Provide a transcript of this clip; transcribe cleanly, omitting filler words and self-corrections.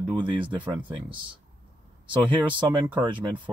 Do these different things. So here's some encouragement for